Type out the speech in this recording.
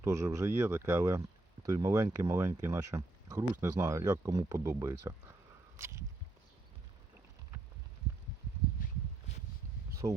Теж вже є таке, але той маленький-маленький, наче хруст, не знаю, як кому подобається.